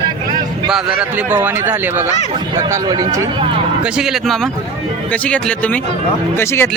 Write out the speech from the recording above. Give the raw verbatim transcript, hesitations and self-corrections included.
बाजारातली भवानी झाली आहे बघा या कालवडींची. कशी गेलेत मामा? कशी घेतलेत तुम्ही? कशी घेतले?